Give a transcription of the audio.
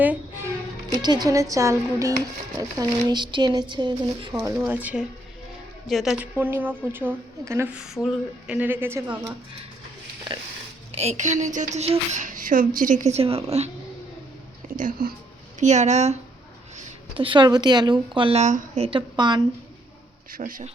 পিঠের জন্য চাল গুঁড়ি, এখানে মিষ্টি এনেছে, এখানে ফলও আছে। যেহেতু আজ পূর্ণিমা পুজো, এখানে ফুল এনে রেখেছে বাবা। আর এইখানে যত সব সবজি রেখেছে বাবা, দেখো পেয়ারা, তো শরবতি আলু, কলা, এটা পান, শসা।